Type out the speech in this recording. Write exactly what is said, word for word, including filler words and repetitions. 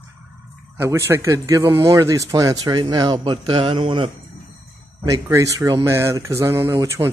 I wish I could give them more of these plants right now, but uh, I don't want to make Grace real mad because I don't know which one.